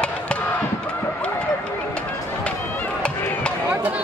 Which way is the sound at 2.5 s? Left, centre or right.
Left.